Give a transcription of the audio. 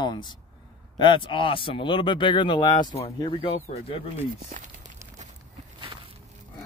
That's awesome. A little bit bigger than the last one. Here we go for a good release.